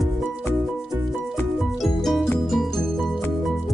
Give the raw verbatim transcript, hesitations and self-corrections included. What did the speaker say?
(no speech)